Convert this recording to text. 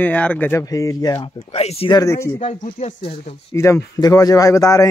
यार गजब है एरिया यहाँ पे। गाइस इधर देखिए एकदम, देखो अजय भाई बता रहे हैं।